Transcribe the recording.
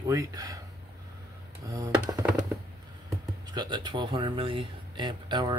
It's got that 1200 milliamp hour.